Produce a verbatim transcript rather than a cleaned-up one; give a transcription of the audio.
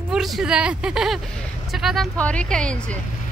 بور شده. چقدر تاریکه اینجا.